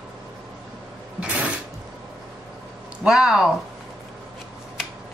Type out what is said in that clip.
Wow.